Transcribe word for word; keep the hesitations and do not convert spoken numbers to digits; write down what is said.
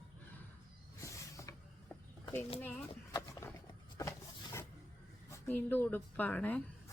പിന്നെ വീണ്ടും ഉടുപ്പാണ്.